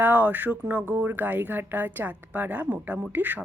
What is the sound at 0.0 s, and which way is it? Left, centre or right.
Speech, right.